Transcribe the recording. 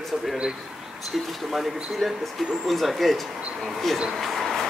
Erik. Es geht nicht um meine Gefühle, es geht um unser Geld. Hier.